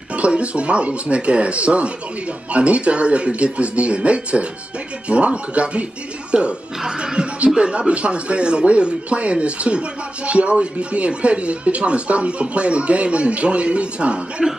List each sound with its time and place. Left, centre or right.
0.1 s speech: right
6.3 s a man's voice: right
7.2 s a sound: right
7.5 s a man's voice: right